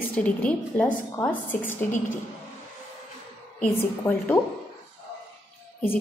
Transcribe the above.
60 degree plus cos 60 degree is equal to.